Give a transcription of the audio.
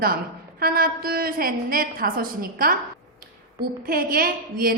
다음에 하나, 둘, 셋, 넷, 다섯이니까 5팩에 위에는.